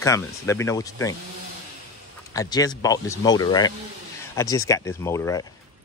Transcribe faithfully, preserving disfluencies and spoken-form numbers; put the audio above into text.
Comments, let me know what you think. I just bought this motor, right? I just got this motor, right?